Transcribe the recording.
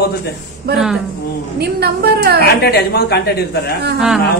ಬರ್ತದೆ. ಬರುತ್ತೆ. ನಿಮ್ ನಂಬರ್? ಕಾಂಟ್ಯಾಕ್ಟ್, ಯಜಮಾನ್ ಕಾಂಟ್ಯಾಕ್ಟ್ ಇರ್ತಾರೆ. ನಾವು.